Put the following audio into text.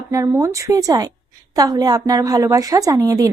আপনার মন ছুঁয়ে যায়, তাহলে আপনার ভালোবাসা জানিয়ে দিন।